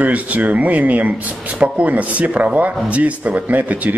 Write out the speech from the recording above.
То есть мы имеем спокойно все права действовать на этой территории.